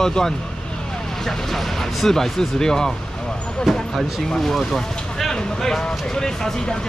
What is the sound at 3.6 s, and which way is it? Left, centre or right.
Speech, centre.